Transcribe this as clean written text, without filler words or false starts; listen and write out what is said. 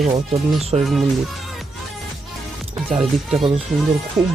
বাবা চন্দনেশ্বরের মন্দির। চারিদিকটা কত সুন্দর, খুব।